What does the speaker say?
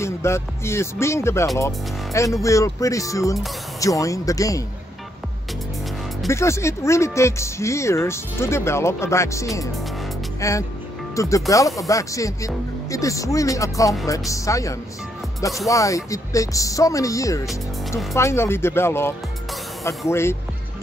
That is being developed and will pretty soon join the game. Because it really takes years to develop a vaccine. And to develop a vaccine, it is really a complex science. That's why it takes so many years to finally develop a great